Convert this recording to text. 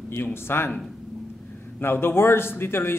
yung sun. Now, the words literally